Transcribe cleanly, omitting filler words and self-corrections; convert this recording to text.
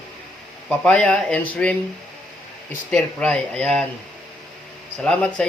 Papaya and shrimp stir fry. Ayan. Salamat sa